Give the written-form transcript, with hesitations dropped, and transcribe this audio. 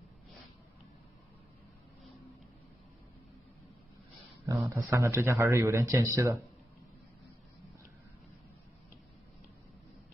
它三个之间还是有点间隙的。